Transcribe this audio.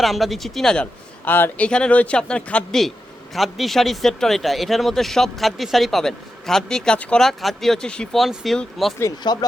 আমরা দিচ্ছি 3000। আর এখানে রয়েছে আপনার খাদ্দি শাড়ি সেক্টর, এটার মধ্যে সব খাদ্দি শাড়ি পাবেন। খাদ্দি কাজ করা, খাদ্দি হচ্ছে chiffon, silk, muslin সব।